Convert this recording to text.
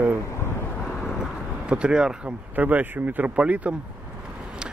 Патриархом, тогда еще митрополитом.